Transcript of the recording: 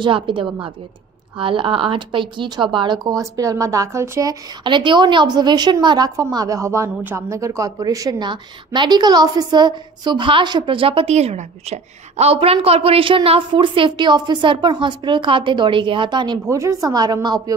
રજા આપી દેવામાં આવી હતી. હાલ આ 8 પૈકી 6 બાળકો હોસ્પિટલમાં દાખલ છે અને તેઓને ઓબ્ઝર્વેશનમાં રાખવામાં આવ્યા હોવાનું જામનગર કોર્પોરેશનના મેડિકલ ઓફિસર સુભાષ પ્રજાપતિએ જણાવ્યું છે. આ ઉપરાંત કોર્પોરેશનના food safety officer પણ હોસ્પિટલ ખાતે દોડી ગયા હતા અને ભોજન સમારંભમાં ઉપયોગ.